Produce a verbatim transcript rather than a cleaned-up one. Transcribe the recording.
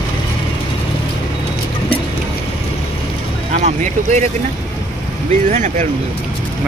આમાં મીઠું કઈ રીતે ને બીજું છે ને પેલું.